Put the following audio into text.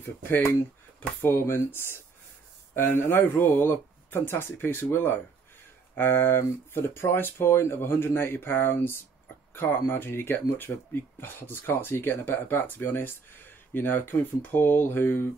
For ping, performance, and overall a fantastic piece of willow. For the price point of £180, I can't imagine you get much of a. I just can't see you getting a better bat, to be honest. You know, coming from Paul, who